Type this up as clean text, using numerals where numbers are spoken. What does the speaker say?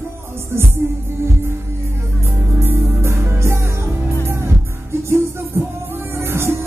Across the sea. Yeah, you choose the point.